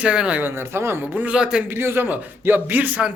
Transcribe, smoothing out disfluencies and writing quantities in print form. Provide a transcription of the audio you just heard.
Seven hayvanlar, tamam mı? Bunu zaten biliyoruz ama ya bir santim.